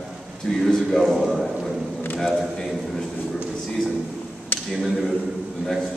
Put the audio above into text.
2 years ago when Patrick Kane finished his rookie season, came into it the next